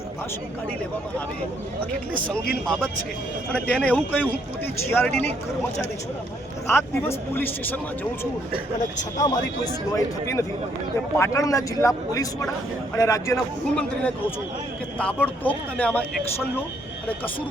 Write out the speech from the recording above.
ગર્ભાશય કાઢી લેવામાં આવે, આ કેટલી સંગીન બાબત છે. અને તેને એવું કહ્યું, હું પોતે જીઆરડીની કર્મચારી છું, રાત દિવસ પોલીસ સ્ટેશનમાં જઉં છું અને છતાં મારી કોઈ સુનવાઈ થતી નથી. તે પાટણના જિલ્લા પોલીસ વડા અને રાજ્યના ગૃહમંત્રીને કહું છું કે તાબડતોબ તમે આમાં એક્શન લો અને કસૂર.